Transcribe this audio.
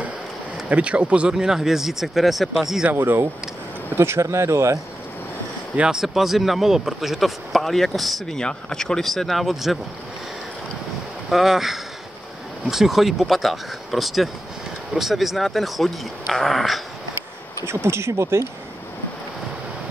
Evička upozorňuje na hvězdice, které se plazí za vodou. Je to černé dole. Já se plazím na molo, protože to vpálí jako svině, ačkoliv se jedná o dřevo. Musím chodit po patách. Prostě kdo se vyzná, ten chodí. Evičko, půjčíš mi boty?